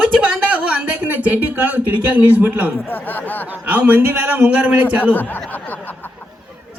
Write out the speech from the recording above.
ಹುಚ್ಚಿ ಬಂದ ಅಂದಕಿನ ಚಡ್ಡಿ ಕಳೆದು ಕಿಟಕಿಯಾಗ ನಿಲ್ಸ್ಬಿಟ್ಲ ಅವನು. ಅವ ಮಂದಿ ಮೇಲೆ ಮುಂಗಾರು ಮಳೆ ಚಾಲು.